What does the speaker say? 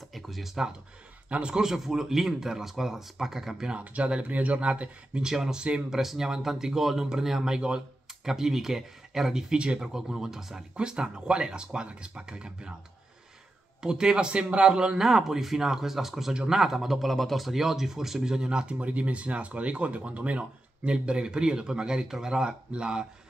E così è stato. L'anno scorso fu l'Inter la squadra spacca campionato, già dalle prime giornate vincevano sempre, segnavano tanti gol, non prendevano mai gol, capivi che era difficile per qualcuno contrastarli. Quest'anno qual è la squadra che spacca il campionato? Poteva sembrarlo al Napoli fino a questa scorsa giornata, ma dopo la batosta di oggi forse bisogna un attimo ridimensionare la squadra di Conte, quantomeno nel breve periodo, poi magari troverà la